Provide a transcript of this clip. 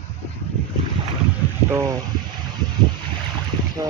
Tuh.